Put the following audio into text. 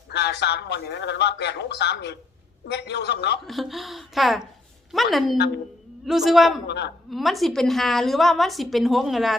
53 บ่นี่นะ กันว่า 863 นี่ เม็ดเดียวซ้ำเนาะ ค่ะ มันนั่น รู้สึกว่ามันสิเป็น 5 หรือว่ามันสิเป็น 6 นั่นล่ะ